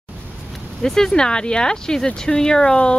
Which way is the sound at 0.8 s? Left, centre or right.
Centre.